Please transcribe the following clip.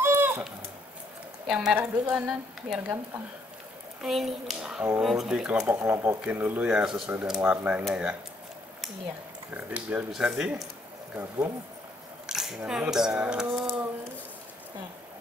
Yang merah dulu, Anan, biar gampang. Nah, ini merah. Oh, dikelompok-kelompokin dulu ya sesuai dengan warnanya ya. Iya. Jadi biar bisa digabung dengan mudah. Langsung. Nah.